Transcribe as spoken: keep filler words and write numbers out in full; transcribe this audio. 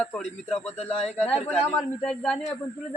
थोडी मित्राबद्दल आहे काय तरी जाणीव. नाही पण आम्हाला मित्राची जाणीव आहे, पण तुला.